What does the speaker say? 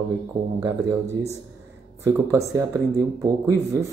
E com o Gabriel disso, foi que eu passei a aprender um pouco e ver.